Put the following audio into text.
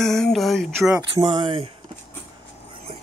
And I dropped my